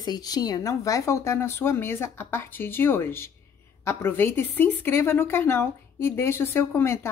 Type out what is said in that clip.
Receitinha não vai faltar na sua mesa a partir de hoje. Aproveite e se inscreva no canal e deixe o seu comentário.